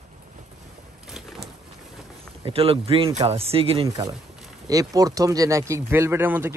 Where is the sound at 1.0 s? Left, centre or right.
Centre.